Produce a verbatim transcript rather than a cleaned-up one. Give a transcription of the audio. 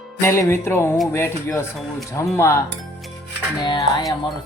Finally મિત્રો, હું બેઠી ગયો છું જમવા અને અહીંયા મારું.